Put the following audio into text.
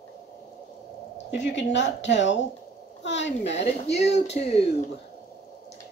If you cannot tell, I'm mad at YouTube.